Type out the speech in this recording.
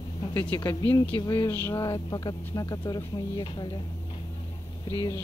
Вот эти кабинки выезжают, на которых мы ехали. Приезжают.